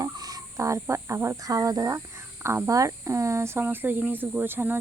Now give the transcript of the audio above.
তারপর আবার খাওয়া দাওয়া, আবার সমস্ত জিনিস গোছানো।